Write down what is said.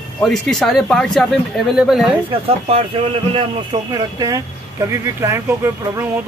और इसकी सारे पार्ट्स यहाँ पे अवेलेबल है? इसका सब पार्ट्स अवेलेबल है, हम लोग स्टॉक में रखते हैं। कभी भी क्लाइंट को कोई प्रॉब्लम हो।